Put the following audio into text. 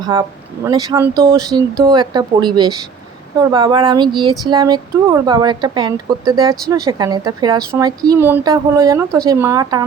ভাব, মানে শান্ত স্নিগ্ধ একটা পরিবেশ। তো ওর বাবার আমি গিয়েছিলাম একটু, ওর বাবার একটা প্যান্ট করতে দেওয়ার ছিল সেখানে। তা ফেরার সময় কি মনটা হলো জানো তো, সেই মা টান।